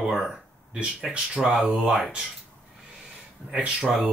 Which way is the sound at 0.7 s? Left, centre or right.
Right.